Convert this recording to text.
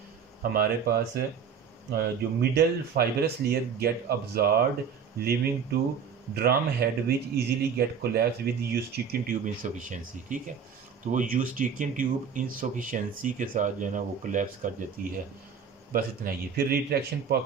हमारे पास जो middle fibrous layer get absorbed leaving to drum head which easily get collapse with Eustachian tube insufficiency, ठीक है। तो वो Eustachian tube insufficiency के साथ जो है ना वो कोलैप्स कर जाती है, बस इतना ही है। फिर रिट्रैक्शन।